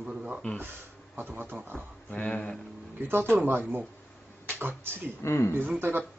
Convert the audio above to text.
ブルがまとまったのかな。ね。ギター取る前にもうがっつりリズム隊が。